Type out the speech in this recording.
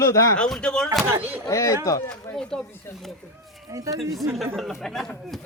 হ্যাঁ। উল্টে বড় না। এই তো।